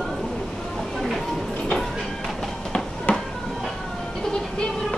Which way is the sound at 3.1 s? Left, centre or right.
Left.